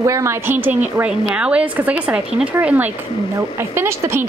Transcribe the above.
Where my painting right now is, because like I said, I painted her in like, no, I finished the painting.